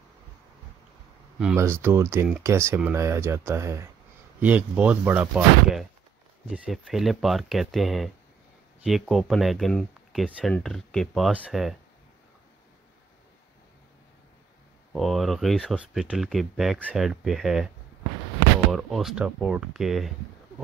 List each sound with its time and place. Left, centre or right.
1.4 s speech: centre
14.9 s speech: centre
18.7 s speech: centre